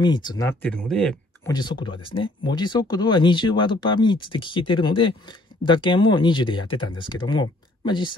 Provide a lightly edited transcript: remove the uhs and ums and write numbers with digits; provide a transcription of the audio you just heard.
Minutes になってるので、文字速度はですね、文字速度は20 word per minutes で聞けてるので、打鍵も20でやってたんですけども、まあ、実際